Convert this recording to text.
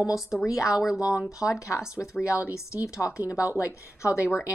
Almost 3-hour long podcast with Reality Steve talking about like how they were